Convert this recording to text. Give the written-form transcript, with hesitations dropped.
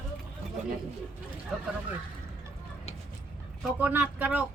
Coconut karok.